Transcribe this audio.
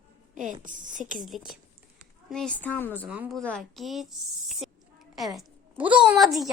Evet, 8'lik. Neyse, tamam o zaman. Bu da gitsin. Evet. Bu da olmadı ya.